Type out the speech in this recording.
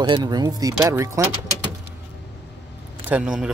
Go ahead and remove the battery clamp. 10 millimeter.